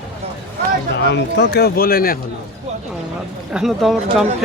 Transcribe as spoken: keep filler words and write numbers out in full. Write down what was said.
দাম তো কেউ বলেনি এখনো। এখনো তো আমার দাম।